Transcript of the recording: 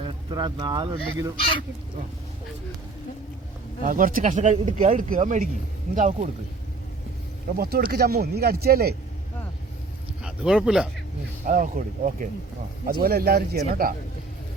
എത്ര നാളുണ്ടെങ്കിലും. കുറച്ച് കഷ്ണം എടുക്കുക, എടുക്കുക, മേടിക്ക്. എന്നിട്ട് അവക്ക് കൊടുക്ക്. മൊത്തം എടുക്ക് ചമ്മു, നീ കടിച്ചല്ലേ. അത് കുഴപ്പമില്ല. അത് അവക്ക് കൊടുക്ക്. ഓക്കെ, അതുപോലെ എല്ലാവരും ചെയ്യണം കേട്ടാ.